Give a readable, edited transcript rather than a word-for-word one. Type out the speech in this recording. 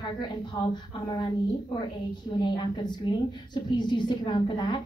Parker and Paul Ahmarani for a Q&A after the screening, so please do stick around for that.